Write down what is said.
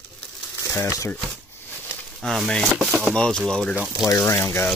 Pass through. I mean, a muzzleloader don't play around, guys.